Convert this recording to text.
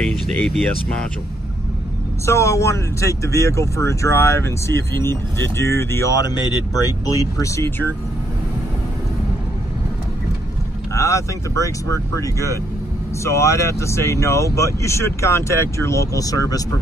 Change the ABS module. So I wanted to take the vehicle for a drive and see if you needed to do the automated brake bleed procedure. I think the brakes work pretty good. So I'd have to say no, but you should contact your local service provider.